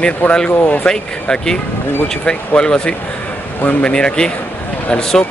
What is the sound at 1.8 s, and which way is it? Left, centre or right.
Speech, left.